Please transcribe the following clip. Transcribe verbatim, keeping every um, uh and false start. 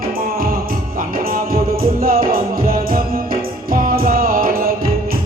కన్నా కొడుకుల వందనం పాదాలకు.